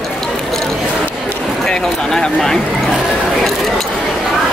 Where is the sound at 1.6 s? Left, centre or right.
Centre.